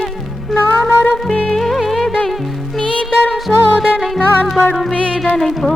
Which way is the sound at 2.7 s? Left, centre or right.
Left.